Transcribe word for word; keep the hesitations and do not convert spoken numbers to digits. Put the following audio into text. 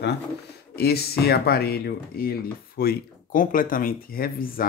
Tá? Esse aparelho ele foi completamente revisado.